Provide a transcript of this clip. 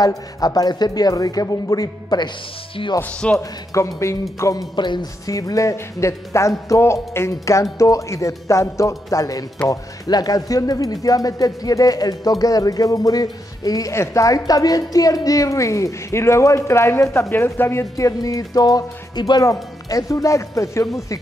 Aparece mi Enrique Bunbury precioso, con incomprensible de tanto encanto y de tanto talento. La canción definitivamente tiene el toque de Enrique Bunbury y está ahí también tiernirri. Y luego el tráiler también está bien tiernito. Y bueno, es una expresión musical.